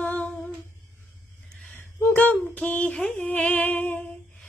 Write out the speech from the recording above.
गम की है।